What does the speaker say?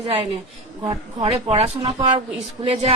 যায় না, ঘরে পড়াশোনা কর, স্কুলে যা।